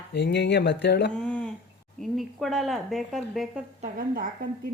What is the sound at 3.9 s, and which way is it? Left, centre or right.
Speech, right.